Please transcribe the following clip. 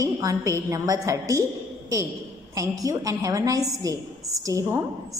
On page number 38. Thank you and have a nice day. Stay home.